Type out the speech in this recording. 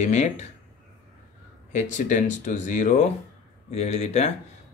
Limit h tends to 0, இது எழுதிட்டேன்.